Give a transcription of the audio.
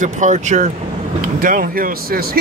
Departure, downhill assist.